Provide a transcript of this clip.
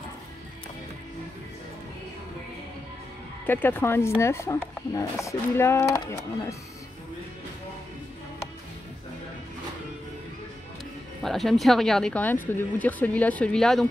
4,99 €. On a celui-là et on a... Voilà, j'aime bien regarder quand même, parce que de vous dire celui-là, celui-là. Donc